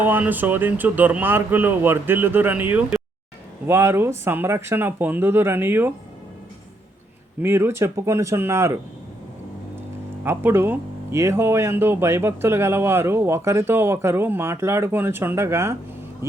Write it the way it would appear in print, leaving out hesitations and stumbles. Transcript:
యెహోవాను శోధించు దుర్మార్గులు వర్ధిల్లుదురనియు, వారు సంరక్షణ పొందుదురనియు మీరు చెప్పుకొనుచున్నారు. అప్పుడు యెహోవాయందు భయభక్తులు గలవారు ఒకరితో ఒకరు మాట్లాడుకొనుచుండగా.